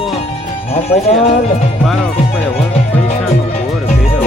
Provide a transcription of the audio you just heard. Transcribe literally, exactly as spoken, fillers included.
બારોટ ઉપર પૈસાનો ઘોર કર્યો.